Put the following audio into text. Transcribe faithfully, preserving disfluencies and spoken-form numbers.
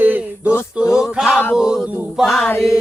দোস্ত খাবো দুপারে।